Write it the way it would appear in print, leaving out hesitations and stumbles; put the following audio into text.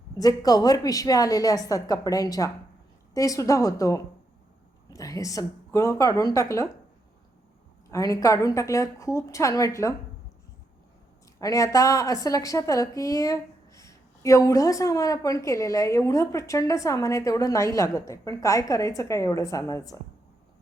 जे कव्हर पिशव्या आलेल्या असतात कपड्यांच्या, ते सुद्धा होतं. हे सगळं काढून टाकलं आणि काढून टाकल्यावर खूप छान वाटलं. आणि आता असं लक्षात आलं की एवढं सामान आपण केलेलं आहे, एवढं प्रचंड सामान आहे, तेवढं नाही लागत आहे. पण काय करायचं काय एवढं सामानाचं?